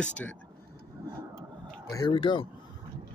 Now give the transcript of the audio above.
Missed it. But here we go.